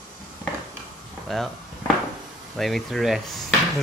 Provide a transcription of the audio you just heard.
Well, lay me to rest.